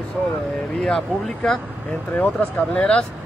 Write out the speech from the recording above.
Uso de vía pública, entre otras cableras.